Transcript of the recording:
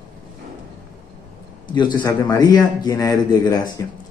Dios te salve María, llena eres de gracia.